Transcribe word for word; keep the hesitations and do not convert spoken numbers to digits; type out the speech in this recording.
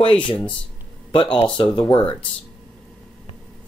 Equations, but also the words.